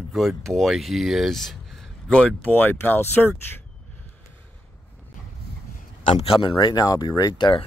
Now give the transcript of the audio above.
Good boy he is. Good boy, pal. Search. I'm coming right now. I'll be right there.